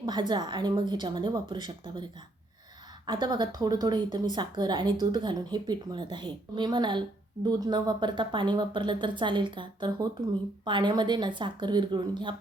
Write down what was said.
भाजा आणि मग ह्याच्यामध्ये वापरू शकता बरं का. आता बघा, थोडं थोडं इथं मी साखर आणि दूध घालून हे पीठ मळत आहे. तुम्ही म्हणाल दूध न वापरता पाणी वापरलं तर चालेल का? तर हो, तुम्ही पाण्यामध्ये ना साखर विरघळून ह्या